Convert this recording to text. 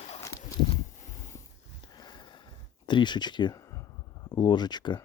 Трішечки ложечка.